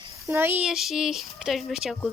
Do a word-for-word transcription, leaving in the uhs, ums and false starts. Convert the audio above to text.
No i jeśli ktoś by chciał kupić